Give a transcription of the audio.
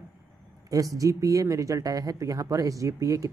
SGPA में result आया है, तो यहाँ पर SGPA।